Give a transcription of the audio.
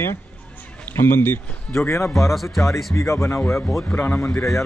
मंदिर जो कि है ना 1204 ईस्वी का बना हुआ है, बहुत पुराना मंदिर है यार।